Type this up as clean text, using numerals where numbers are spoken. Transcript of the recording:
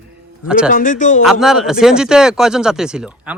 আচ্ছা, আপনার সিএনজিতে কয়জন যাত্রী ছিল?